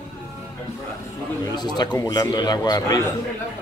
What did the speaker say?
Ahí se está acumulando el agua arriba.